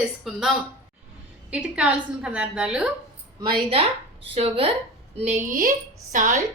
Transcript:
చేసుకుందాం. వీటికి కావాల్సిన పదార్థాలు మైదా, షుగర్, నెయ్యి, సాల్ట్.